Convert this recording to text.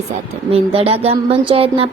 સાથે મેંદરડા ગામ પંચાયતના.